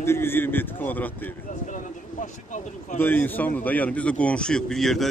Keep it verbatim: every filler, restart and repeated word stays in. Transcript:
yüz iyirmi yeddi kvadratdır evi. Bu da insandır da, yəni biz də qonşuyuq, bir yerdə.